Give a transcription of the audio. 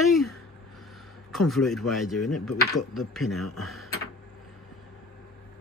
Convoluted way of doing it, but we've got the pin out.